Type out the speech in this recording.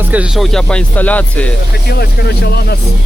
Скажи, что у тебя по инсталляции? Хотелось, короче, Ланос.